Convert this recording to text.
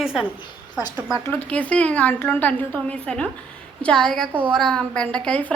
వేసాను. ఫస్ట్ బట్టలు ఉతికేసి అంట్లు ఉంటే అంట్లు తోమేసాను. జాయిగా కూర బెండకాయ ఫ్రై.